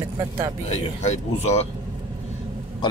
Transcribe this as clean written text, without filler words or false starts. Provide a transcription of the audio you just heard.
نتمتع بيه. هي بوظة.